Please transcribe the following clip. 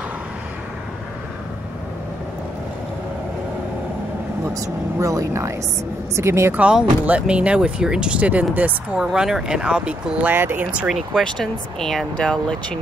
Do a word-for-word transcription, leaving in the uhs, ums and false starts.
Looks really nice. So give me a call. Let me know if you're interested in this four runner, and I'll be glad to answer any questions and uh, let you